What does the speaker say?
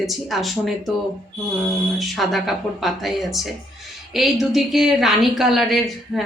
আসনে তো সাদা কাপড় পাতাই আছে। এই দুদিকে রানী কালারের।